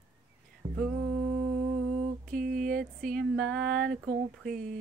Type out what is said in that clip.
Vous qui êtes si mal compris.